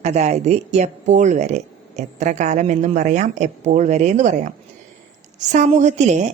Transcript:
അതായത് എപ്പോൾ വരെ, എത്ര കാലം എന്നും പറയാം, എപ്പോൾ വരെ എന്ന് പറയാം. സമൂഹത്തിലെ